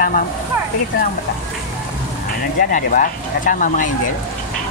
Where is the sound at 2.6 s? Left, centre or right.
Left.